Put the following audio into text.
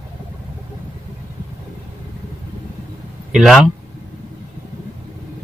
Hilang.